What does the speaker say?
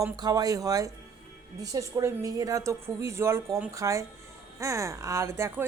কম খাওয়াই হয়, বিশেষ করে মেয়েরা তো খুবই জল কম খায়। হ্যাঁ, আর দেখো।